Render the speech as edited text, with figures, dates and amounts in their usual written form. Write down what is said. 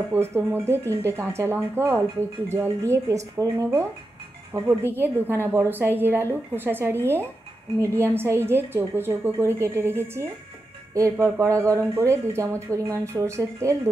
পোস্তর মধ্যে 3টে কাঁচা লঙ্কা অল্প একটু জল দিয়ে পেস্ট করে নেব। অপরদিকে দুখানা বড় সাইজের আলু খোসা ছাড়িয়ে মিডিয়াম সাইজের চৌকো চৌকো করে কেটে রেখেছি। এরপর কড়া গরম করে 2 চামচ পরিমাণ সর্ষের তেল,